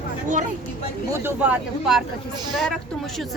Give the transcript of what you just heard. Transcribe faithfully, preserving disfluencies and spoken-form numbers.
Форм будувати в парках і скверах, тому що це.